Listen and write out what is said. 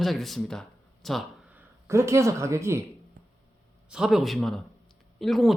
정착이 됐습니다. 자, 그렇게 해서 가격이 450만원. 105.